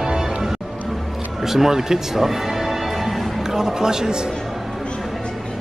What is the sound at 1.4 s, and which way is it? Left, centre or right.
Speech, centre.